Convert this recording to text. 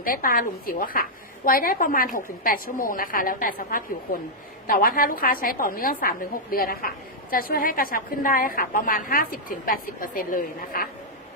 ใต้ตาหลุมสิวอะค่ะ ไว้ได้ประมาณ 6-8 ชั่วโมงนะคะ แล้วแต่สภาพผิวคน แต่ว่าถ้าลูกค้าใช้ต่อเนื่อง 3-6 เดือนนะคะ จะช่วยให้กระชับขึ้นได้ค่ะ ประมาณ 50-80%เลยนะคะ